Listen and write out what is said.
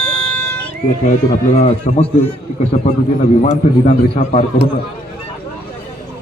या खेळातून आपल्याला समजते की कशा पद्धतीनं विवांत निदान रेषा पार करून.